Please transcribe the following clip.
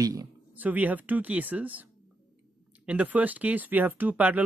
So we have two cases. In the first case, we have two parallel